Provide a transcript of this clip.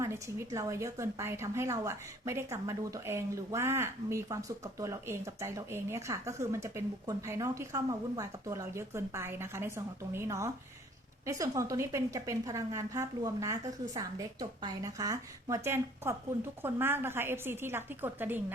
ในชีวิตเราเยอะเกินไปทำให้เราอะไม่ได้กลับมาดูตัวเอง หรือว่ามีความสุขกับตัวเราเองกับใจเราเองเนี่ยค่ะ ก็คือมันจะเป็นบุคคลภายนอกที่เข้ามาวุ่นวายกับตัวเราเยอะเกินไปนะคะ ในส่วนของตรงนี้เนาะ ในส่วนของตัวนี้จะเป็นพลังงานภาพรวมนะ ก็คือ 3 deck จบไปนะคะ หมอแจนขอบคุณทุกคนมากนะคะ FC ที่รักที่กดกระดิ่ง